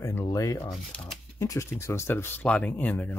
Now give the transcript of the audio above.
And lay on top. Interesting. So instead of slotting in, they're going